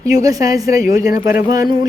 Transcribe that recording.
యుగ సహస్ర యోజన పరభాను.